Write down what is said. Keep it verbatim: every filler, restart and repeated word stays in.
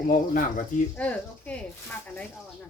ผมเอาน้ำกะทิ เออโอเค มากกันได้เอาอันนั้น